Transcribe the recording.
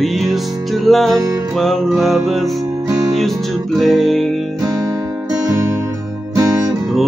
We used to laugh while lovers used to play.